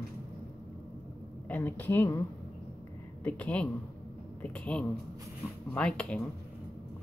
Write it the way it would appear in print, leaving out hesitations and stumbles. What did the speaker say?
And the king, the king, the king, my king.